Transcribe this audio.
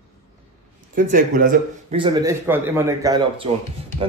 Finde es sehr cool. Also, wie gesagt, mit Echtgold immer eine geile Option. Dann